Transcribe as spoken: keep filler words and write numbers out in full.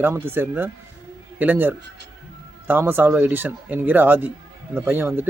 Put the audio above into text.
கிராமத்தை சேர்ந்த இளைஞர் தாமஸ் ஆல்வா எடிசன் என்கிற ஆதி, அந்த பையன் வந்துட்டு.